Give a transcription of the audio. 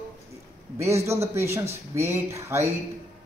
Based on the patient's weight, height,